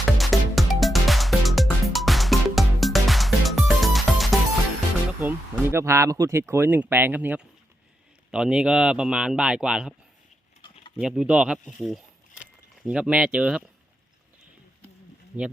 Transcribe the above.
ครับผมวันนี้ก็พามาขุดเห็ดโคนหนึ่งแปลงครับนี่ครับ ตอนนี้ก็ประมาณบ่ายกว่าแล้วครับ นี่ครับดูดอกครับโอ้โห นี่ครับแม่เจอครับ นี่ครับ